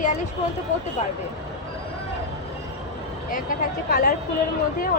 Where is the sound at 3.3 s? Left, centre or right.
Left.